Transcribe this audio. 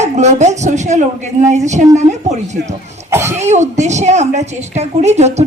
Global social organisation নামে পরিচিত। সেই উদ্দেশ্যে আমরা চেষ্টা করি যত।